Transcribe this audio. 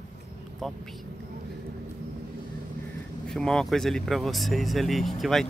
Top. Vou filmar uma coisa ali pra vocês ali que vai